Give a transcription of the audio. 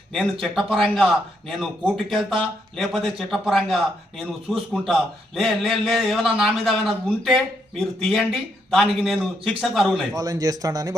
నేను చట్టపరంగా నేను కోర్టుకు వెళ్తా, లేకపోతే చట్టపరంగా నేను చూసుకుంటా. లే లే లే ఏమైనా నా మీద ఏమైనా ఉంటే మీరు తీయండి, దానికి నేను శిక్షకు అర్హులైతా. కావాలని చేస్తాడని.